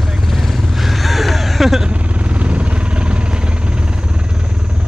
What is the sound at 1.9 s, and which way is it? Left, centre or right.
Vehicle, right.